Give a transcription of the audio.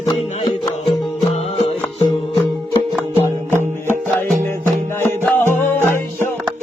ঝিনাইদহ আইসো, তোমার মনে চাইলে ঝিনাইদহ আইসো।